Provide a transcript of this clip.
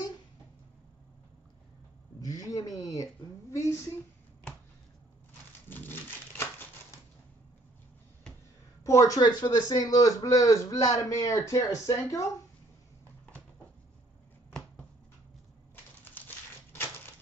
Jimmy Vesey. Portraits for the St. Louis Blues, Vladimir Tarasenko.